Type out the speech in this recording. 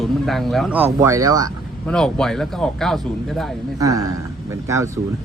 มันดังแล้ว มันออกบ่อยแล้วอ่ะ มันออกบ่อยแล้วก็ออก 90 ก็ได้ไม่เสีย เป็น 90